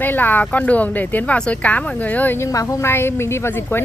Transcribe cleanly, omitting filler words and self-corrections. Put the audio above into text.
Đây là con đường để tiến vào suối cá mọi người ơi. Nhưng mà hôm nay mình đi vào dịp cuối.